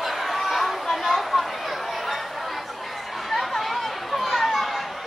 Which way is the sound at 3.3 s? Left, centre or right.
Centre.